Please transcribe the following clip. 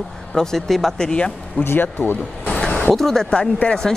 para você ter bateria o dia todo. Outro detalhe interessante